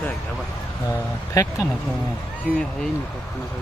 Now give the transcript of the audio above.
Phek ka na kime. Kime hai ni phek ka na.